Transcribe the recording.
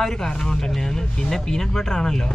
ആ ഒരു കാരണം കൊണ്ട് തന്നെയാണ്. പിന്നെ പീനട്ട് ബട്ടർ ആണല്ലോ.